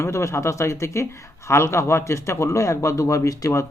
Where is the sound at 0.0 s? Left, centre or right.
Left.